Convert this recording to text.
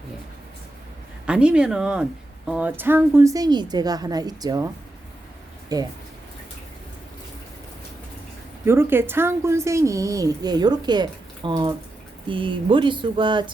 예. 아니면은 창군생이 제가 하나 있죠. 예. 요렇게 창군생이, 예, 요렇게 이 머리수가.